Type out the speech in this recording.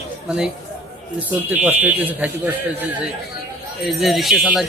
মানে চলতে কষ্ট হইতেছে, খাইতে কষ্ট হইতেছে, এই যে রিক্সা চালাই।